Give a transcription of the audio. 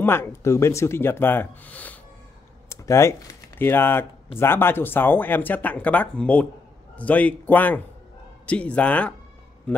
Mạng từ bên siêu thị Nhật về. Đấy, thì là giá 3,6 triệu em sẽ tặng các bác một dây quang trị giá.